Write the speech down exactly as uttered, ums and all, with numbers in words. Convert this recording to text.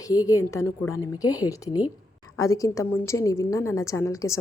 ಹೇಗೆ ಅಂತಲೂ ಕೂಡ ನಿಮಗೆ ಹೇಳ್ತೀನಿ. ಅದಕ್ಕಿಂತ ಮುಂಚೆ ನೀವಿನ್ನೂ ನನ್ನ ಚಾನಲ್ಗೆ.